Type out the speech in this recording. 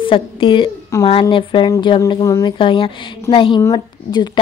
शक्तिमान है फ्रेंड, जो हम लोग की मम्मी का यहाँ इतना हिम्मत जुटा।